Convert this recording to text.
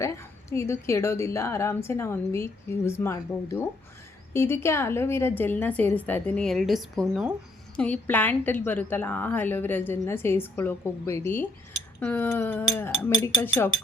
ಇದು ಕೆಡೋದಿಲ್ಲ, ಆರಾಮ್ಸೆ ನಾವು 1 ವೀಕ್ ಯೂಸ್ ಮಾಡ್ಬೋದು. ಇದಕ್ಕೆ ಅಲೋವೆರಾ ಜೆಲ್ನ ಸೇರಿಸ್ತಾ ಇದ್ದೀನಿ 2 ಸ್ಪೂನು. ಈ ಪ್ಲ್ಯಾಂಟಲ್ಲಿ ಬರುತ್ತಲ್ಲ, ಆ ಅಲೋವೆರಾ ಜೆಲ್ನ ಸೇರಿಸ್ಕೊಳ್ಳೋಕೆ ಹೋಗಬೇಡಿ. Medical shop.